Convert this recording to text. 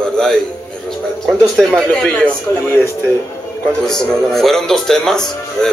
Verdad, y mi respeto. ¿Cuántos temas, Lupillo? Y ¿cuántos Pues, fueron dos temas.